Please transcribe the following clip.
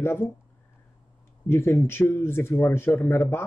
Level. You can choose if you want to show the metabox.